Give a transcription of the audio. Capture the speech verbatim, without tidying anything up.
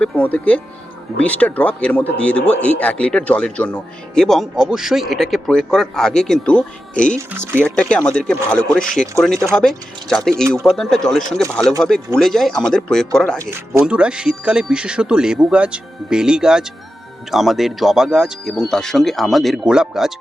পনেরো থেকে বিশটা ড্রপ এর মধ্যে দিয়ে দেবো এই এক লিটার জলের জন্য। এবং অবশ্যই এটাকে প্রয়োগ করার আগে কিন্তু এই স্প্রেয়ারটাকে আমাদেরকে ভালো করে শেক করে নিতে হবে, যাতে এই উপাদানটা জলের সঙ্গে ভালোভাবে গুলে যায় আমাদের প্রয়োগ করার আগে। বন্ধুরা, শীতকালে বিশেষত লেবু গাছ, বেলি গাছ, আমাদের জবা গাছ এবং তার সঙ্গে আমাদের গোলাপ গাছ।